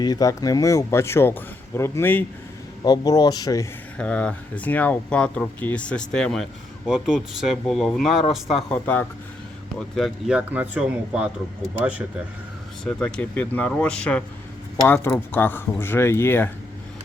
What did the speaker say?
Її так не мив, бачок брудний, обросший, зняв патрубки із системи. Отут все було в наростах, отак. От як на цьому патрубку, бачите? Все таки піднаросше, в патрубках вже є.